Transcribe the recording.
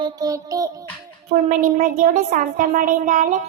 கேட்டு குடும்ப நிம்மதியோடு சாந்தமடைந்தாலே.